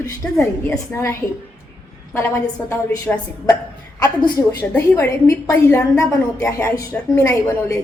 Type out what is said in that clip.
उत्कृष्ट झालेली असणार आहे. मला माझ्या स्वतःवर विश्वास आहे. बरं, आता दुसरी गोष्ट, दहीवडे मी पहिल्यांदा बनवते आहे आयुष्यात, मी नाही बनवले.